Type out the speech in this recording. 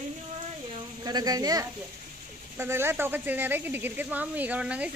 Kadang-kadangnya Tante Lila tahu kecilnya Reiki dikit-dikit mami, kalau nangis.